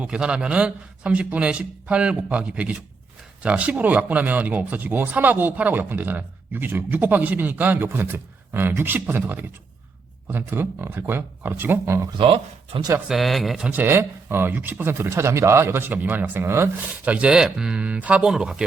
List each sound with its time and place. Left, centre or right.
0.0 s a man's voice: centre; by 11.8 s right
13.1 s a man's voice: centre
13.7 s speech: right
15.9 s a man's voice: right
18.3 s speech: centre